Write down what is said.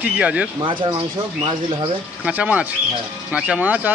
কি কি আছে? মাছ আর মাংস। মাছ দিলে হবে। কাঁচা মাছ? হ্যাঁ, কাঁচা মাছ।